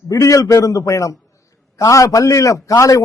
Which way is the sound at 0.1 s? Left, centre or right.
Left.